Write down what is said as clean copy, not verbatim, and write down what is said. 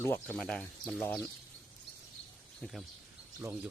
ลวกธรรมดา มันร้อน นะครับ ลงอยู่